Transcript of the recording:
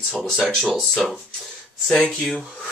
Homosexuals. So, thank you.